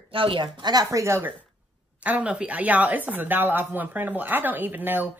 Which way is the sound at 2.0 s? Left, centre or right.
Right.